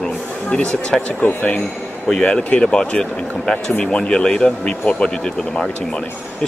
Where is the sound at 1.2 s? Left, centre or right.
Left.